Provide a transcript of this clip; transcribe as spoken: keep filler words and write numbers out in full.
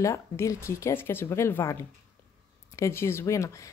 ديال الكيكات كتبغي ال vanille، كتجي زوينة.